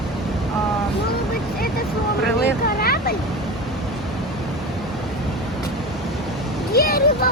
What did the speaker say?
Может быть, это сломанный Прилив. Корабль? Дерево.